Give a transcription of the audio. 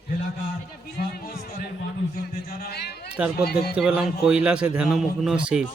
তারপর দেখতে পেলাম কৈলাসে ধ্যানমগ্ন শিব।